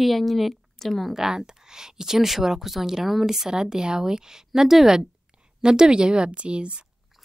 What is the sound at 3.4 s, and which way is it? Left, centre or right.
Speech, centre.